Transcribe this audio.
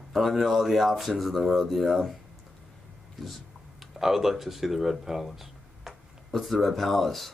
I don't even know all the options in the world, you know. I would like to see the Red Palace. What's the Red Palace?